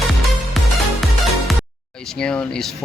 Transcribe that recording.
Guys, ngayon is